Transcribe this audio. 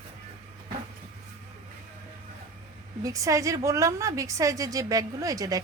Big সাইজের বললাম না, বিগ সাইজের যে ব্যাগগুলো, এই যে।